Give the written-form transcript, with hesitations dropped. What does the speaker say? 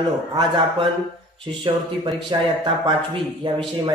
आज आपण शिष्यवृत्ती परीक्षा इयत्ता 5वी याविषयी.